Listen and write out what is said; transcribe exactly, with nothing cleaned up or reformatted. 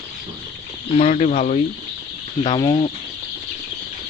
মোটামুটি ভালোই, দামও।